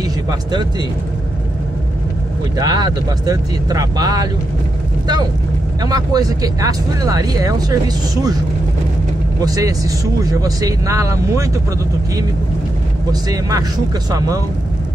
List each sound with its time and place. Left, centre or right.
0.3 s speech: centre
2.6 s speech: centre
5.8 s speech: centre
9.4 s speech: centre
13.1 s speech: centre